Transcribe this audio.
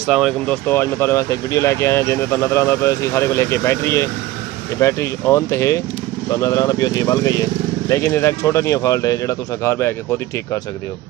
अस्सलाम वालेकुम दोस्तों, अज मैं तुहाडे वास्ते एक वीडियो लेके आया जिंदे तुहानू नजर आंदा पिया सी साडे कोल एक बैटरी है। ये बैटरी ऑन ते है, तुहानू नजर आंदा पिया सी बल गई है, लेकिन एह्दा एक छोटा जिहा फॉल्ट है जेह्ड़ा तुस घर बैठ के खुद ही ठीक कर सकदे हो।